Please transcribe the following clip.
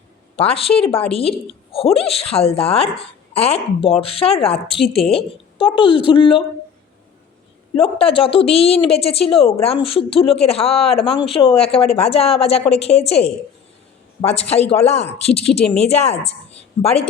পাশের বাড়ির হরিশ হালদার এক বর্ষার রাত্রিতে পটল তুলল। লোকটা যতদিন বেঁচে ছিল গ্রাম শুদ্ধ লোকের হাড় মাংস একেবারে ভাজা ভাজা করে খেয়েছে। বাজখাই গলা, খিটখিটে মেজাজ, বাড়িতে।